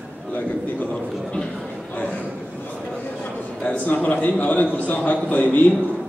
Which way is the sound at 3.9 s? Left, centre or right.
Left.